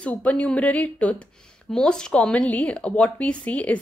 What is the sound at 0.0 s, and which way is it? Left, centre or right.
A woman's voice, centre.